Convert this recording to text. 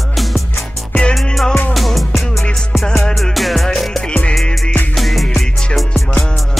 ఎన్నో ముద్దులిస్తారు గాని లేది వేడి చెమ్మ.